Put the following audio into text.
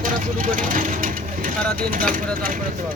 করা শুরু করি, সারাদিন জাল করে জাল করে তোলা।